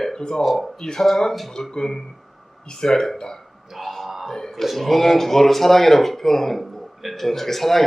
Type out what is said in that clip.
그래서 이 사랑은 무조건 있어야 된다. 네. 아, 그렇죠. 이분은 그거를 사랑이라고 표현을 하는 거고 네네. 저는 그게 사랑이.